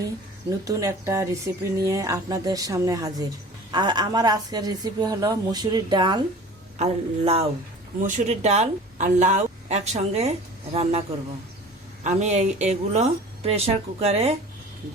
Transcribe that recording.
নতুন একটা রেসিপি নিয়ে আপনাদের সামনে হাজির। আর আমার আজকের রেসিপি হলো মুসুরির ডাল আর লাউ। মুসুরির ডাল আর লাউ একসঙ্গে রান্না করব। আমি এগুলো প্রেসার কুকারে।